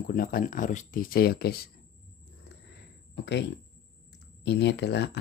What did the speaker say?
Menggunakan arus DC ya guys. Oke, ini adalah.